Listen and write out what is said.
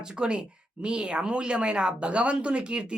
మీ అమూల్యమైన భగవంతుని కీర్తి.